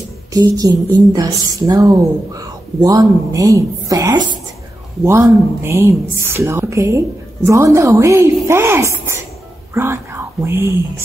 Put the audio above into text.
Digging in the snow. One name fast, one name slow. Okay, run away fast. Run away.